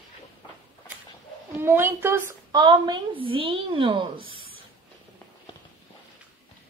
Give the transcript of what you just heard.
Muitos homenzinhos.